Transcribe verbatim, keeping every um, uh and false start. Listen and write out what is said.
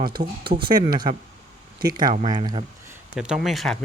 ทุกทุกเส้นนะครับ ที่กล่าวมานะครับ จะต้องไม่ขาด